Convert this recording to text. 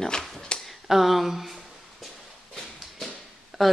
No.